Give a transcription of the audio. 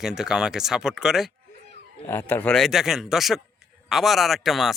কিন্তু আমাকে সাপোর্ট করে। তারপরে এই দেখেন দর্শক, আবার আর একটা মাছ।